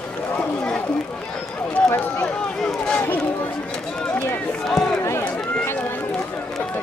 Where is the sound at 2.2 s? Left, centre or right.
Centre.